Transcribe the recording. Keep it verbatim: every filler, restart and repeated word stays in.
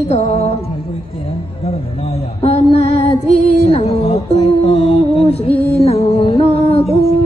Hôm nay chỉ năng tu chỉ năng nó tu.